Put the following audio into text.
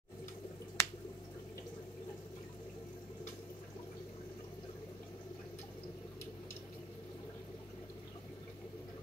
(no speech)